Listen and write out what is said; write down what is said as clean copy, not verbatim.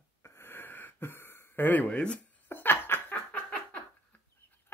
Anyways.